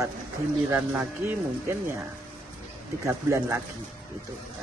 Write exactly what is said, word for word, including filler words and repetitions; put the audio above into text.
Giliran lagi mungkin ya tiga bulan lagi itu.